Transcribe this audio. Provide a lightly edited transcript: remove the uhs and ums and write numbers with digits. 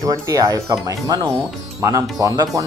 ఆ యొక్క మహిమను మనం పొందకుండా.